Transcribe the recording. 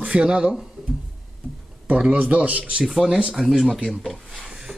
Succionado por los dos sifones al mismo tiempo.